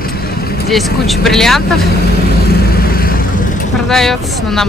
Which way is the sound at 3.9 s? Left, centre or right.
Centre.